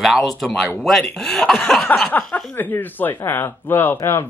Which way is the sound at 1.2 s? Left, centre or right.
Centre.